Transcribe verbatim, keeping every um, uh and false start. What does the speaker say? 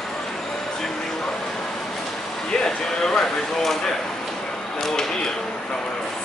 Jimmy Wright. Yeah, Jimmy Wright, but there's no one there. They were here or somewhere else.